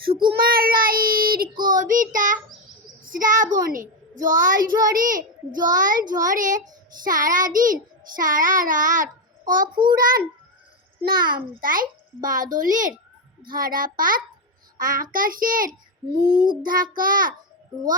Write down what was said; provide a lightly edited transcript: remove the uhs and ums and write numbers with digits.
সুকুমার রায়ের কবিতা শ্রাবণে। জল ঝরে জল ঝরে সারাদিন সারা রাত, অফুরান নাম তাই বাদলের ধারাপাত, আকাশের মুখ ঢাকা।